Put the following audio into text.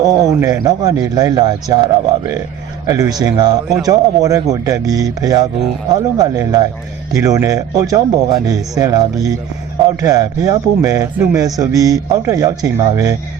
အုံအုံနဲ့နောက်ကနေလိုက်လာကြတာပါပဲ။အလှူရှင်ကအုတ်ကျောင်းအပေါ်ထပ်ကိုတက်ပြီးဘုရားဖူးအားလုံးကလည်းလိုက်ဒီလိုနဲ့အုတ်ကျောင်းပေါ်ကနေဆင်းလာပြီးအောက်ထပ်ဘုရားဖူးမယ်လှူမယ်ဆိုပြီးအောက်ထပ်ရောက်ချိန်မှာပဲ။